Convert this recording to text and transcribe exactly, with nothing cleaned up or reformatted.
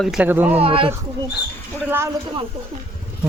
बघितलं का दोन दोन बोटं? कुठं लावलं तुम्हाला?